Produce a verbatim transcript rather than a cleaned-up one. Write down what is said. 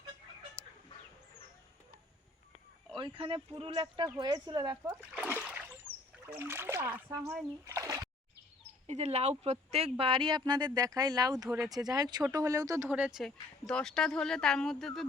ওইখানে পুরুল একটা হয়েছিল দেখো, সেরকমভাবে তো আসা হয়নি। এই যে লাউ প্রত্যেকবারই আপনাদের দেখাই, লাউ ধরেছে, যাই হোক ছোটো হলেও তো ধরেছে। দশটা ধরলে তার মধ্যে তো।